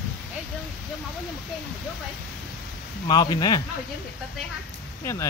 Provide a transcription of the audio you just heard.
អេយើងមកវិញយើងមកគេងមកយកហើយ មកពីណា មកយើងទៅផ្ទះហ៎ មាន។